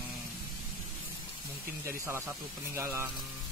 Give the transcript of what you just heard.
Mungkin jadi salah satu peninggalan.